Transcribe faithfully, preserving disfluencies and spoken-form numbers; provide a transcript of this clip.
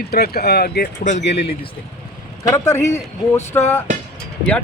Truck अ, गे पुढे गेलेली दिसते. खरं तर ही गोष्ट या.